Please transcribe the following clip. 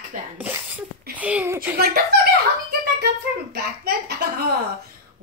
Bend. She's like, that's not gonna help me get back up from a back bend.